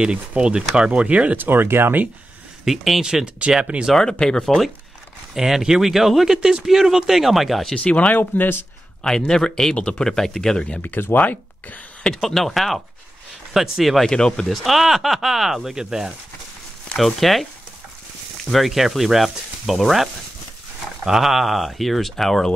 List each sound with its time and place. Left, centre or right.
0.0 s speech: centre
1.4 s speech: right
2.6 s speech: centre; by 3.8 s right
3.8 s a man's voice: centre
5.3 s speech: centre
7.7 s speech: left
8.2 s speech: left
9.0 s a man's voice: centre
10.8 s speech: left
12.0 s speech: centre
14.1 s speech: centre